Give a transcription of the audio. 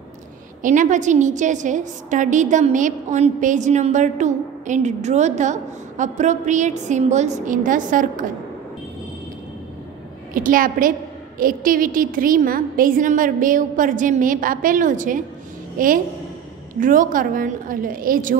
એના પછી નીચે છે, "Study the map on page number 2 and draw the appropriate symbols in the circle." એટલે આપણે એક્ટિવિટી થ્રીમાં પેજ નંબર 2 ઉપર જે મેપ આપેલો છે એ ડ્રો કરવાનો, એટલે એ જો.